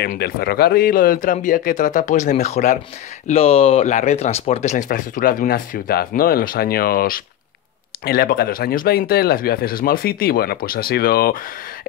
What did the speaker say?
Del ferrocarril o del tranvía, que trata pues de mejorar la red de transportes, la infraestructura de una ciudad, ¿no? En la época de los años 20, la ciudad es Small City, y bueno, pues ha sido